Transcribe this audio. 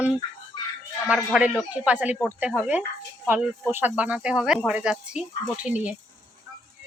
আমার ঘরে লক্ষ্মীর পাঁচালি পড়তে হবে, ফল প্রসাদ বানাতে হবে। ঘরে যাচ্ছি বটি নিয়ে।